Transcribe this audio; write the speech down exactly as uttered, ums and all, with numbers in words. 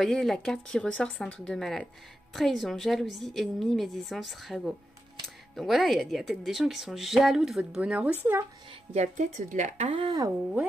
Voyez, la carte qui ressort, c'est un truc de malade. Trahison, jalousie, ennemi, médisance, ragot. Donc voilà, il y a, a peut-être des gens qui sont jaloux de votre bonheur aussi. Hein. Il y a peut-être de la... Ah ouais.